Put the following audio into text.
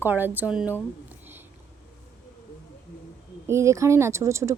করার জন্য। এই যেখানে না ছোট ছোট।